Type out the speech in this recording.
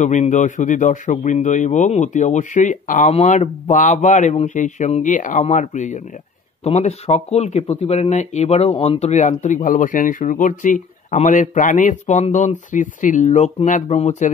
বৃন্দ, সুধী দর্শকবৃন্দ এবং অতি অবশ্যই আমার বাবার এবং সেই সঙ্গে আমার প্রিয়জনেরা, তোমাদের সকলকে প্রতিবারের ন্যায় এবারও অন্তরের আন্তরিক ভালোবাসা জানিয়ে শুরু করছি আমাদের প্রাণের স্পন্দন শ্রী শ্রী লোকনাথ ব্রহ্মচারী।